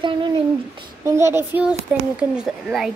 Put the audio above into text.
Ninja Defuse, then you can just like.